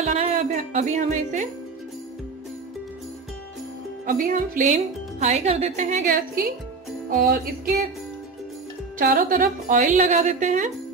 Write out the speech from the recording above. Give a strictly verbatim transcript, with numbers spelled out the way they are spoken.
चलाना है अभी, अभी हमें इसे। अभी हम फ्लेम हाई कर देते हैं गैस की और इसके चारों तरफ ऑयल लगा देते हैं।